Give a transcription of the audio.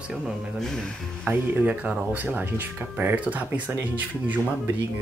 Sei o nome, mas a menina. Aí eu e a Carol, sei lá, a gente fica perto, eu tava pensando em a gente fingir uma briga.